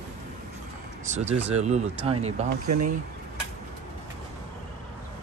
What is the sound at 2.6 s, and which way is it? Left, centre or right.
Speech, right.